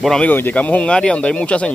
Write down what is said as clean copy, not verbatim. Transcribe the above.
Bueno, amigos, llegamos a un área donde hay mucha señal.